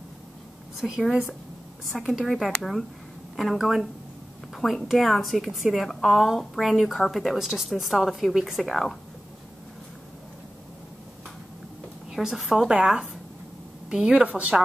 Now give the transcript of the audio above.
So here is secondary bedroom, and I'm going to point down so you can see they have all brand new carpet that was just installed a few weeks ago. Here's a full bath, beautiful shower.